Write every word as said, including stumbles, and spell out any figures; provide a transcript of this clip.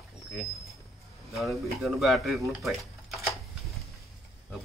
Okay, ഇതാണ് ഇതാണ് battery ഇടുന്ന ട്രേ.